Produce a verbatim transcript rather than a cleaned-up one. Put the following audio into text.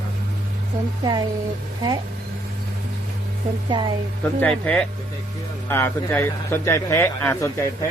สนใจแพะ สนใจ สนใจแพะ อ่าสนใจสนใจแพะอ่าสนใจแพะ